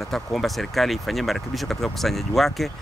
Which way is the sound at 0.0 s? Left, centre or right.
Centre.